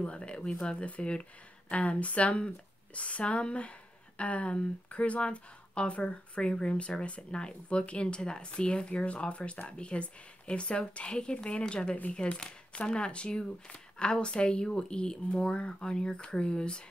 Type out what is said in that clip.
Love it. We love the food. Some cruise lines offer free room service at night. Look into that. See if yours offers that, because if so, take advantage of it, because some nights I will say you will eat more on your cruise.